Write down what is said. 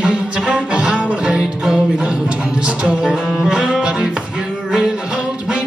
Oh, how I hate going out in the storm. But if you really hold me.